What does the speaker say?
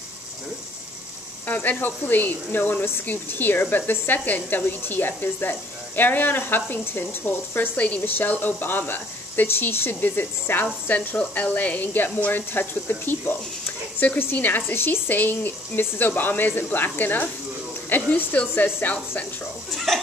And hopefully no one was scooped here, but the second WTF is that Arianna Huffington told First Lady Michelle Obama that she should visit South Central LA and get more in touch with the people. So Christine asks, is she saying Mrs. Obama isn't black enough? And who still says South Central?